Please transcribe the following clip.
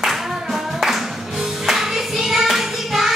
果てしない時間。